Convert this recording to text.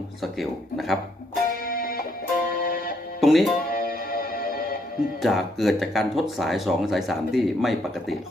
สเกลนะครับ ตรงนี้ จะเกิดจากการทดสาย 2 สาย 3 ที่ไม่ปกติ